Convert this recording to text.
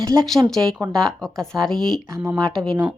నిర్లక్ష్యం చేయకుండా ఒక్కసారి అమ్మ మాట విను.